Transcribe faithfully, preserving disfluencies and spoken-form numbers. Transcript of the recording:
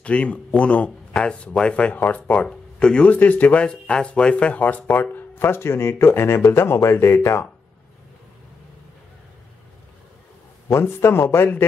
Dreame Uno as Wi-Fi hotspot. To use this device as Wi-Fi hotspot, first you need to enable the mobile data. Once the mobile data